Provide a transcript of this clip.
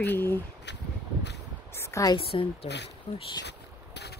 Sky Center. Gosh.